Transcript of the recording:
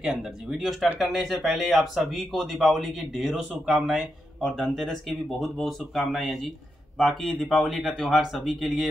के अंदर जी। Video start करने से पहले आप सभी को दीपावली की ढेरों शुभकामनाएं और धनतेरस की भी बहुत बहुत शुभकामनाएं हैं जी। बाकी दीपावली का त्योहार सभी के लिए।